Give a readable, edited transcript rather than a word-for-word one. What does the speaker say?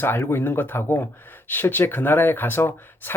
알고 있는 것하고 실제 그 나라에 가서